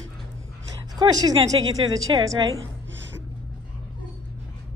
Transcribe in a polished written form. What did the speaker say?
Of course she's going to take you through the chairs, right?